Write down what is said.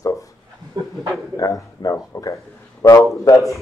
Stuff. Yeah, no, okay. Well, that's.